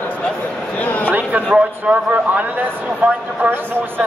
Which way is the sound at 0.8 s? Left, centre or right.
Left.